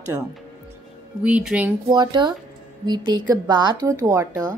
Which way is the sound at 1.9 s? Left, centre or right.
Centre.